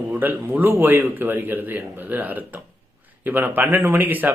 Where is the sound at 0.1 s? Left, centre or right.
Right.